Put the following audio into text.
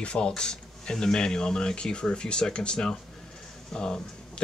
Defaults in the manual. I'm going to key for a few seconds now.